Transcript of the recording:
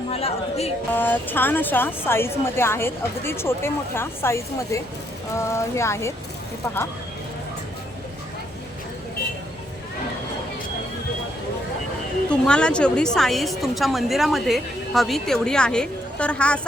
तुम्हाला अगदी छान अशा साईजमध्ये आहेत, अगदी छोटे मोठ्या साईजमध्ये हे आहेत. हे पहा, तुम्हाला जेवढी साईज तुमच्या मंदिरामध्ये हवी तेवढी आहे. तर हा असा.